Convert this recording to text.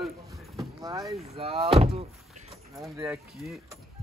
Mais alto. Vamos ver aqui.